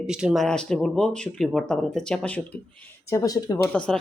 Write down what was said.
বৃষ্টির মায়ের আসলে বলবো শুটকির ভর্তা বানাতে, চাপা শুটকি ভর্তা ছাড়া।